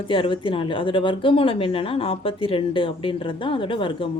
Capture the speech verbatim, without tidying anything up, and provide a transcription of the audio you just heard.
அறுபத்தி நாலு. அதோட வர்க்கமூலம் என்னென்னா நாற்பத்தி ரெண்டு அப்படின்றது தான் அதோட வர்க்கமூலம்.